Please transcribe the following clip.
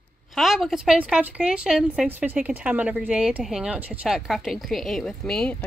Hi, welcome to Penny's Crafty Creations. Thanks for taking time out of your day to hang out, chit-chat, craft, and create with me.